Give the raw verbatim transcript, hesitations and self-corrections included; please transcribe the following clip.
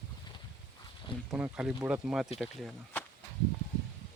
आणि पुन्हा खाली बुडात माती टाकली याला.